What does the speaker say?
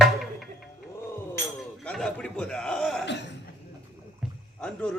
ஓ, கதை அப்படி போதா? அன்று ஒரு